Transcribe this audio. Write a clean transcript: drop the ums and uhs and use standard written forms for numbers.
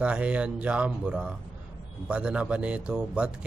का है अंजाम बुरा, बद न बने तो बद।